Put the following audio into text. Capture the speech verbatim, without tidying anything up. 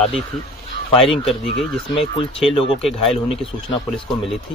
शादी थी, फायरिंग कर दी गई, जिसमें कुल छह लोगों के घायल होने की सूचना पुलिस को मिली थी।